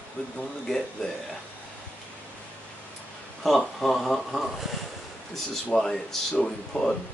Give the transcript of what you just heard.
We're gonna get there. Ha, ha, ha, ha. This is why it's so important.